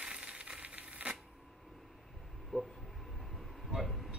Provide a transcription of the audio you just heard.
Whoops. What?